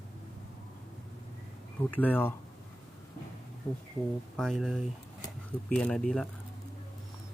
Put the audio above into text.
หลุดเลยเหรอ โอ้โห ไปเลย คือเปลี่ยนอะดีละ